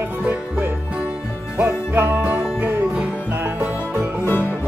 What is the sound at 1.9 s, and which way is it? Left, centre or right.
Music, right.